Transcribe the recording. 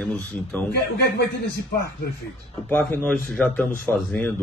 Então, O que é que vai ter nesse parque, prefeito? O parque nós já estamos fazendo.